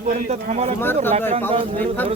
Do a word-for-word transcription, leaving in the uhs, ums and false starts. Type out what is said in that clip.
पर्यंत थांबावं लागतं. लाकडांचा.